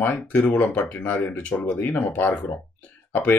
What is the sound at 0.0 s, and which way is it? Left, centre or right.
Speech, left.